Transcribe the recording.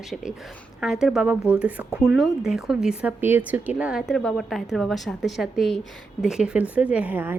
আসে নাই। আয়াতের বাবা বলতেছে খুলো দেখো ভিসা পেয়েছো কিনা। আয়াতের বাবা সাথে সাথেই দেখে ফেলছে যে হ্যাঁ।